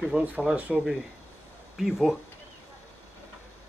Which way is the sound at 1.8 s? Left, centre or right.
Centre.